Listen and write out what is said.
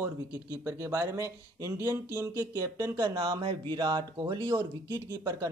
और wicket keeper के बारे में। इंडियन टीम के कैप्टन का नाम है विराट कोहली और विकेट कीपर का